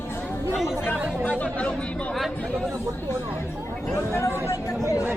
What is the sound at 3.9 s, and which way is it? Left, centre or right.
Speech, left.